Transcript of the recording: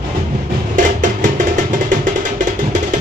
(no speech)